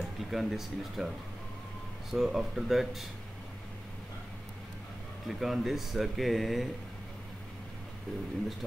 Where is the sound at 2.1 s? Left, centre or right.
Centre.